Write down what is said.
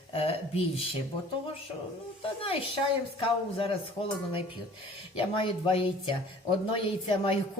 Більше, бо того, що, ну, та най з чаєм, з кавою зараз холодно, най п'ють. Я маю два яйця. Одно яйце маю.